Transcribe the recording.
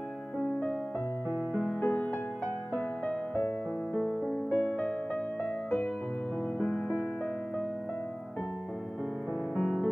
(no speech)